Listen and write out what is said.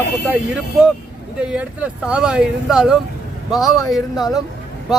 இருப்போம். இந்த இடத்துல சாவா இருந்தாலும் பாவா இருந்தாலும்.